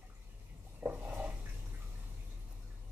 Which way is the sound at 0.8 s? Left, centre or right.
Right.